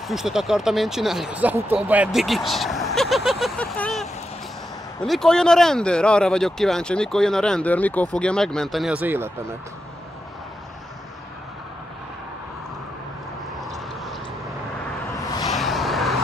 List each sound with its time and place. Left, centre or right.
0.1 s speech: centre
13.6 s vehicle: centre
15.4 s vehicle: centre